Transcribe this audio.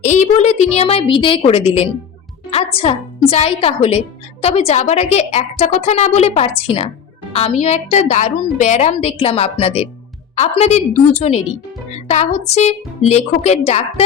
এই বলে তিনি আমায় বিদেয় করে দিলেন। আচ্ছা যাই তাহলে, তবে যাবার আগে একটা কথা না বলে পারছি না। আমিও একটা দারুণ ব্যারাম দেখলাম আপনাদের, আপনাদের দুজনেরই। তা হচ্ছে লেখকের ডাক্তার।